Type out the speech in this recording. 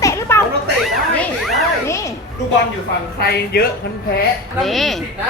ตะหรือเปล่า เราเตะได้ นี่ เตะได้ นี่ ลูกบอลอยู่ฝั่งใครเยอะมันแพ้ นี่ 10นะ